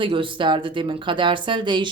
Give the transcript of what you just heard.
Gösterdi demin. Kadersel değişim.